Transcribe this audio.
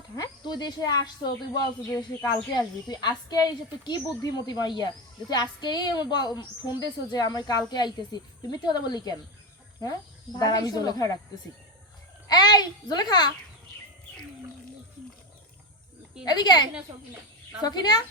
হ্যাঁ। তুই দেশে আসছো, তুই বলছো দেশে কালকে আসবি, তুই আজকে এসে তুই কি বুদ্ধিমতী মাইয়া যে তুই আজকেই ফোন দিছো যে আমি কালকে আইতেছি, তুই মিথ্যে কথা বললি কেন? হ্যাঁ, দাঁড়া, আমি জলেখা রাখতেছি। এই জলেখা, এদিকে আয়। সখিনা।